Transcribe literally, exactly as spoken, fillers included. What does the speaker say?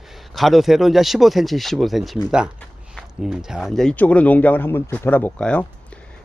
가로 세로 이제 십오 센티미터, 십오 센티미터입니다. 음, 자, 이제 이쪽으로 농장을 한번 돌아볼까요?